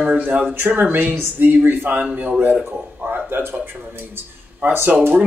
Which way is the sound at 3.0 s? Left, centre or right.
Right.